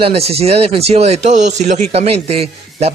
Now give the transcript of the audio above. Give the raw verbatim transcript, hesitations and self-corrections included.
La necesidad defensiva de todos y lógicamente la